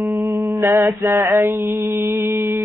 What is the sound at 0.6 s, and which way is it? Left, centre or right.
Mantra, right.